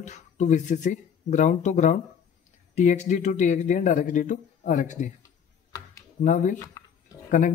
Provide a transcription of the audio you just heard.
To VCC, ground to ground, TXD to TXD and RXD to RXD. Now we'll connect.